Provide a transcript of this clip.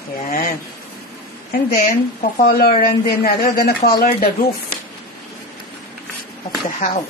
Yan. And then, kokoloran din natin. We're gonna color the roof of the house.